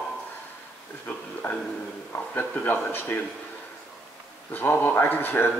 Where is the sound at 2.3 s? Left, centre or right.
Left.